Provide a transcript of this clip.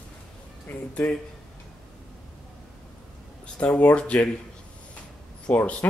De Star Wars Jedi Force.